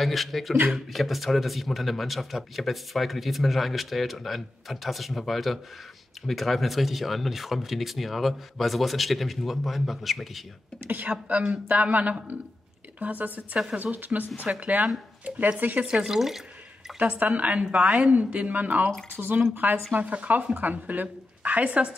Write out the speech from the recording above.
Reingesteckt und ich habe das Tolle, dass ich momentan eine Mannschaft habe. Ich habe jetzt 2 Qualitätsmanager eingestellt und einen fantastischen Verwalter. Und wir greifen jetzt richtig an und ich freue mich auf die nächsten Jahre, weil sowas entsteht nämlich nur im Weinberg, das schmecke ich hier. Ich habe da mal noch, du hast das jetzt ja versucht, ein bisschen zu erklären. Letztlich ist ja so, dass dann ein Wein, den man auch zu so einem Preis mal verkaufen kann, Philipp. Heißt das